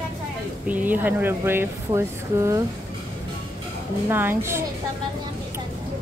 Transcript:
Pilihan breakfast ke lunch.